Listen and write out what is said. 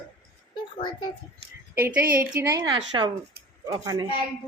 এইটাই 89 আর সব ওখানে।